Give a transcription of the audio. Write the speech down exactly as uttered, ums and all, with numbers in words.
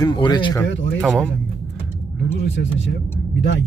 Evet, Oraya çıkan. Evet, oraya Tamam. çıkacağım ben. Durdur istersen şey. Bir daha.